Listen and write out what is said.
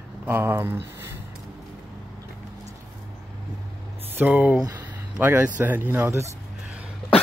So like I said, you know, this.